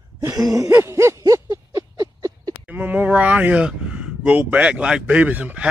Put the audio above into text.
Mariah go back like babies and.